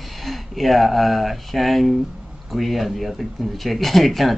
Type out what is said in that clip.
Yeah, Shang Gui and the chick kind of.